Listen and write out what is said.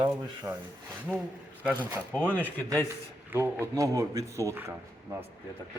Залишається. Ну, скажімо так, половиночки десь до 1% у нас, я так.